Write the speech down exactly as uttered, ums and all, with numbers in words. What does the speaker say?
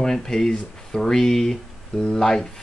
Opponent pays three life.